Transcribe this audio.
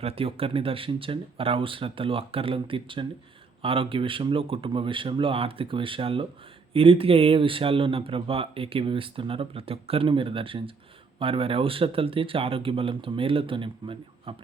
ప్రతి ఒక్కరిని దర్శించండి. వారి అవసరతలు, అక్కర్లను తీర్చండి. ఆరోగ్య విషయంలో, కుటుంబ విషయంలో, ఆర్థిక విషయాల్లో, ఈ రీతిగా ఏ విషయాల్లో నా ప్రభా ఏకీభవిస్తున్నారో ప్రతి ఒక్కరిని మీరు దర్శించి వారి వారి అవసరతలు తీర్చి ఆరోగ్య బలంతో మేళ్లతో నింపమని మా.